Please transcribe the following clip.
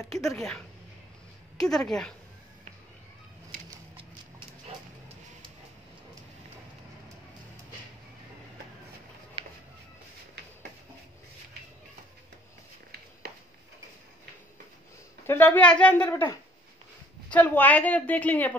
किधर गया, किधर गया? चल अभी आ जा अंदर बेटा, चल वो आएगा जब देख लेंगे अपन।